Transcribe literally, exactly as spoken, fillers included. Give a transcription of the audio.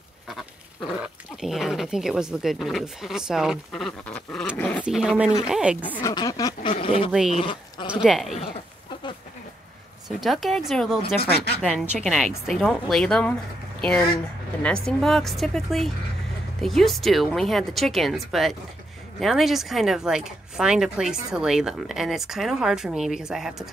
And I think it was the good move. So let's see how many eggs they laid today. So duck eggs are a little different than chicken eggs. They don't lay them in the nesting box typically. They used to when we had the chickens, but now they just kind of like find a place to lay them. And it's kind of hard for me because I have to